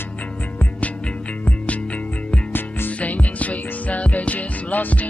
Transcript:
Singing sweet savages lost in.